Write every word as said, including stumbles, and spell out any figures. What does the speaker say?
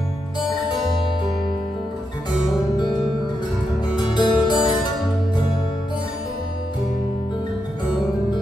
(no speech)